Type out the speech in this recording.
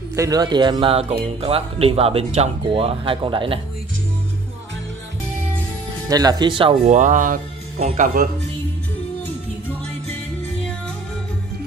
Tiếp nữa thì em cùng các bác đi vào bên trong của hai con đẩy này. Đây là phía sau của con cover.